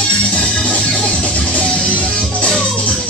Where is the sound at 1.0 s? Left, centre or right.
Left.